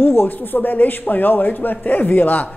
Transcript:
Google, se tu souber ler espanhol, aí tu vai até ver lá.